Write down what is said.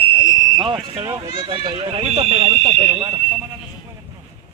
No, hasta luego. Pegadito, pegadito, pegadito.